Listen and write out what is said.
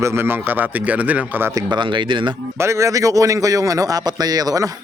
May mga karatig ano din, ano, karatig barangay din ano. Balik ko kukunin ko yung ano, apat na yero ano.